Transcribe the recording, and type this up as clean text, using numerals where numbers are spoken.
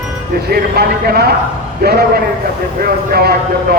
দেশের মালিকানা জনগণের কাছে ফেরত দেওয়ার জন্য।